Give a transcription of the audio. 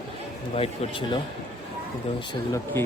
Invite করছিল, কিন্তু সেগুলো কি।